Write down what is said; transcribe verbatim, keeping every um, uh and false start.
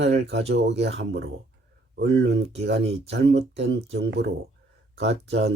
가져오게 하므로 언론기관이 잘못된 정보로 가짜.